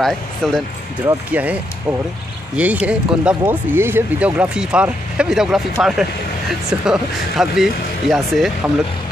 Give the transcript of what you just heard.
Till then drop किया है और यही है गोंदा बॉस, यही है videographer, videographer. सो अभी यहाँ से हम लोग।